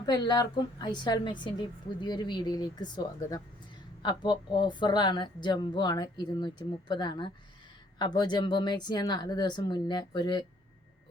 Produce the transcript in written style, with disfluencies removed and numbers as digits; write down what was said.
അപ്പോൾ എല്ലാവർക്കും ഐശാൽ മാക്സിന്റെ പുതിയൊരു വീഡിയോയിലേക്ക് സ്വാഗതം. അപ്പോൾ ഓഫറാണ്, ജംബോ ആണ്, 230ആണ്. അപ്പോൾ ജംബോ മാക്സ് ഞാൻ 4 ദിവസം മുന്നേ ഒരു